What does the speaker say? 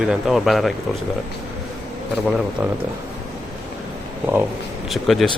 ಇದೆ ಅಂತ ಅವ್ರು ಬ್ಯಾನರ್ ಹಾಕಿ ತೋರಿಸಿದ್ದಾರೆ. ಯಾರು ಬಂದರೆ ಗೊತ್ತಾಗುತ್ತೆ. ವಾವ್, ಚಿಕ್ಕ JCB.